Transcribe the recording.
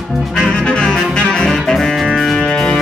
(no speech)